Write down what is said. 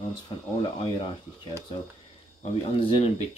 Ons von aule Onjerajchtichkjeit. Soo, wan wie onse Sinden